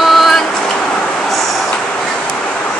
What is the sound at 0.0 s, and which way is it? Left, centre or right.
Vehicle, centre.